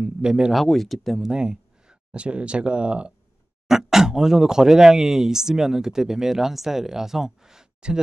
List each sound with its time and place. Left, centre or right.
0.0 s speech: right
0.7 s speech: centre
1.2 s speech: centre
3.6 s speech: centre